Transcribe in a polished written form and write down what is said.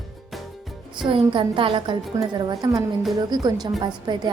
so ఇంకంతా అలా కలుపుకున్న తర్వాత మనం ఇందులోకి కొంచెం పసుపు అయితే